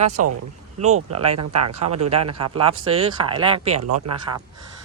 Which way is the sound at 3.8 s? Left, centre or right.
Right.